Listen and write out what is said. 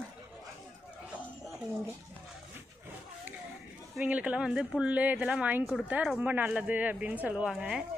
இவங்களுக்கெல்லாம் வந்து புல் இதெல்லாம் வாங்கி கொடுத்தா ரொம்ப நல்லது அப்படின்னு சொல்லுவாங்க.